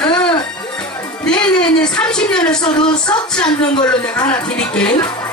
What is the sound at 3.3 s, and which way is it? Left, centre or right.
Speech, centre.